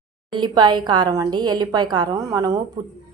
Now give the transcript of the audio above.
ఎల్లిపాయ కారం అండి. ఎల్లిపాయ కారం మనము.